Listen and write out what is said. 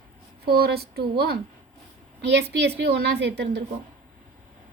4s2வோ, SPSP ஒன்றா சேர்த்துருந்துருக்கோம்.